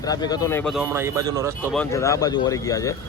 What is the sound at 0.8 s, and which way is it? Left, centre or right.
Speech, centre.